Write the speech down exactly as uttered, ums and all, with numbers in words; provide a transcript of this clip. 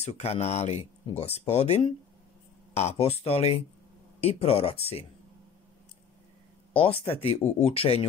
Su kanali Gospodin, apostoli i proroci. Ostati u učenju.